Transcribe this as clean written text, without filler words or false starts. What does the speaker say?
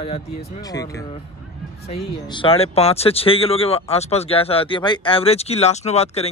आ जाती है इसमें। ठीक है, सही है। 5.5 से 6 किलो के आसपास गैस आती है भाई। एवरेज की लास्ट में बात करेंगे।